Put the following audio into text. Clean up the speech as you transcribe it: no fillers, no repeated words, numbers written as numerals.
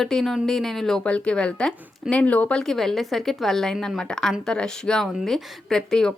నుండి నేను లోపలికి వెళ్తే, నేను లోపలికి వెళ్ళేసరికి 12 అయిందనమాట. అంత రష్గా ఉంది. ప్రతి